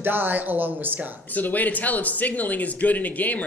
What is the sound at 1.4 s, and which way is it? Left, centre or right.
Speech, left.